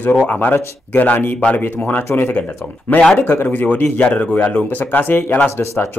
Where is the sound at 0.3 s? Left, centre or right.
Left.